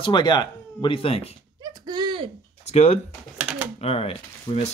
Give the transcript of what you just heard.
That's what I got. What do you think? It's good. It's good? It's good. All right. We missed.